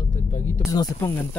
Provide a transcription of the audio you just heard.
El paguito. No se pongan.